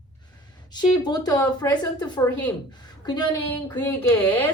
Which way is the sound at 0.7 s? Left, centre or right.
Centre.